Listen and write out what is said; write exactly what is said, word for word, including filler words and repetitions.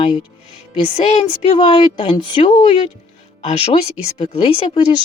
Пісень співають, танцюють. Аж ось і спеклися пиріжки.